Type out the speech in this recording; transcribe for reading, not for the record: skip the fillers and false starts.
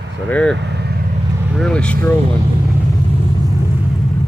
So they're really strolling.